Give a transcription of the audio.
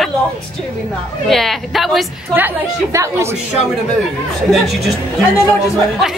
A lot doing that. But Yeah, that was. I was showing her moves, and then she just and then I just went.